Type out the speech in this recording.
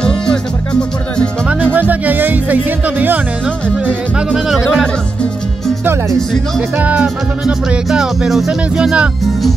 Producto desembarcar por Puerto de Tomando en cuenta que ahí hay 600 millones, ¿no? Es más o menos lo que está... Dólares, que está más o menos proyectado, pero usted menciona